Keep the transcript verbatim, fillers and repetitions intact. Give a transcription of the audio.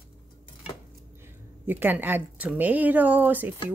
You can add tomatoes if you